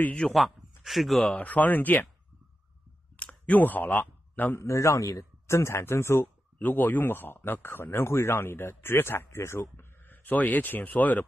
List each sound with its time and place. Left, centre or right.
0.3 s speech: centre
1.3 s speech: left
3.2 s a sound: left
4.6 s speech: left
6.2 s speech: left
10.0 s speech: left